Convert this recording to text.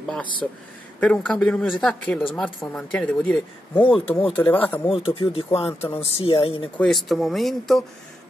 Basso, per un cambio di luminosità che lo smartphone mantiene, devo dire, molto molto elevata, molto più di quanto non sia in questo momento.